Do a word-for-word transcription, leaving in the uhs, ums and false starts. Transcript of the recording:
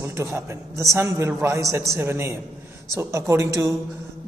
To happen. The sun will rise at seven A M. So according to